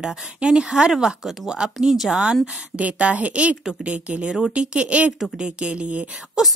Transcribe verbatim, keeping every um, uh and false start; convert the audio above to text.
यानी हर वक्त वो अपनी जान देता है एक टुकड़े के लिए, रोटी के एक टुकड़े के लिए। उस।